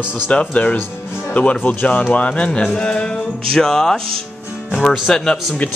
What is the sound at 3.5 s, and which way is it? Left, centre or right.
Speech, centre.